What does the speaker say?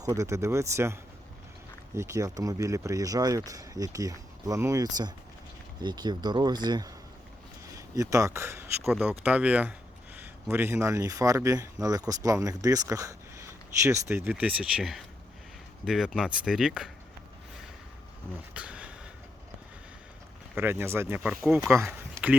Ходите дивитися, які автомобілі приїжджають, які плануються, які в дорозі. І так, Шкода Октавія в оригінальній фарбі, на легкосплавних дисках. Чистий 2019 рік. От. Передня, задня парковка.